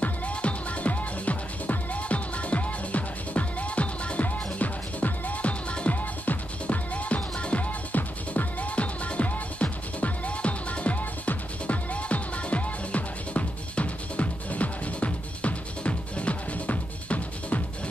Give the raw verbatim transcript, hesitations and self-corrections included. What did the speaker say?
(no speech)